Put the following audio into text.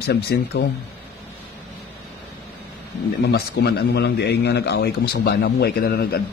Absent ko. Mamasko man, ano man lang diay nga nag-away kamo sang bana mo, way ka na lang nag.